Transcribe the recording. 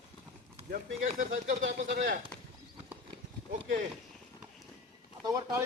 Jumping exercise करतोय आपण सगळ्या. ओके, आता वर टाळी.